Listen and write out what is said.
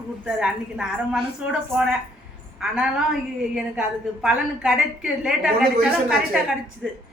கொடுத்தாரு. அன்னைக்கு நான் அரை மனசோட போனேன். ஆனாலும் எனக்கு அதுக்கு பலன் கிடைக்க லேட்டாக கிடைச்சாலும் கரெக்டாக கிடைச்சிது.